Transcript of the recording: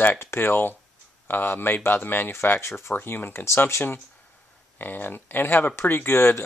Exact pill made by the manufacturer for human consumption, and have a pretty good